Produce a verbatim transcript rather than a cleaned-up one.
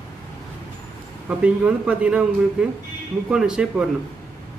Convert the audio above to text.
அப்போ இங்கே வந்து பார்த்தீங்கன்னா உங்களுக்கு முக்கோண ஷேப் வரணும்.